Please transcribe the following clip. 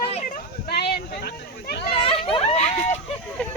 ಬಾಯ್.